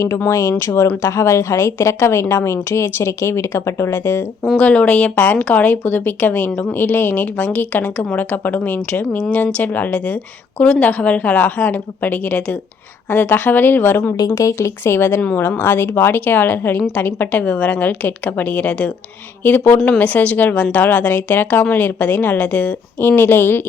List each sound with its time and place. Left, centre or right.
0.3 s speech: left
0.6 s a woman's voice: left
4.5 s a woman's voice: left
14.3 s speech: left
14.8 s a woman's voice: left